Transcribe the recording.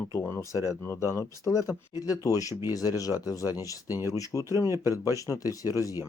Вмонтовану всередину даного пістолета, і для того, щоб її заряджати, в задній частині ручки утримання передбачено Type-C роз'єм.